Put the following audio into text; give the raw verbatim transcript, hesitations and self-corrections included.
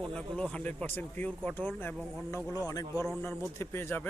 ওড়নাগুলো hundred percent pure cotton এবং ওড়নাগুলো অনেক বড় ওড়নার মধ্যে পেয়ে যাবে।